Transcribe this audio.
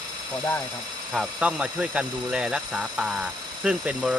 พอได้ครับ ครับต้องมาช่วยกันดูแลรักษาป่า ซึ่งเป็นมร